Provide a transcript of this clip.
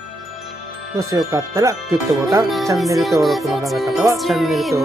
もしよかったらグッドボタン、チャンネル登録まだの方はチャンネル登